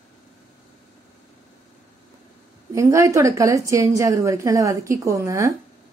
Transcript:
வெங்காயத்தோட colour change ஆகுற வரைக்கும் நல்லா வதக்கிக்கோங்க.